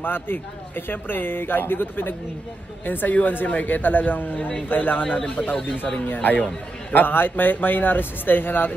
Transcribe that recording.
Matik. Eh syempre, kahit di ko ito pinag-ensayuhan si Merck, eh talagang kailangan natin pataubin sa ring yan. Ayun. Diba, kahit may mahina resistensya natin.